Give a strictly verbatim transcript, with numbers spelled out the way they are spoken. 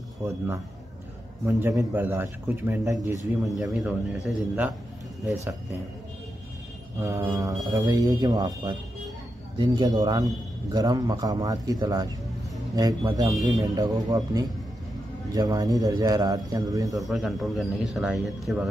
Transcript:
खोदना। मुंजमद बर्दाश्त, कुछ मेंढक जिज़वी मुंजमद होने से ज़िंदा रह सकते हैं। रवैये की मुवाफ़क़त, दिन के दौरान गर्म मकामात की तलाश। यह हिकमत अमली मेंढकों को अपनी ज़मानी दर्जा हरारत के अंदरूनी तौर पर कंट्रोल करने की सलाहियत के बगैर।